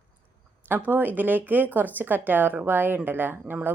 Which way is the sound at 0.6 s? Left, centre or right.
Right.